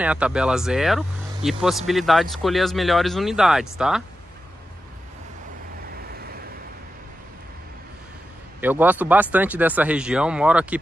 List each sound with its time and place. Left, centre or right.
0.0 s speech: centre
6.0 s vehicle: right
8.5 s speech: centre